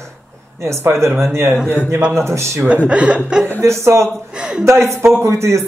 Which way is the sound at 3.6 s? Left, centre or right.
Right.